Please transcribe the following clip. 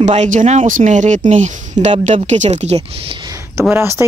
Bike जो है ना उसमें रेत में दब दब के चलती है, तो वो रास्ता।